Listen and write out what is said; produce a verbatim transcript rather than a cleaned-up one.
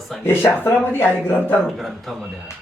हे शास्त्रामध्ये आहे, ग्रंथामध्ये. ग्रंथामध्ये आहे.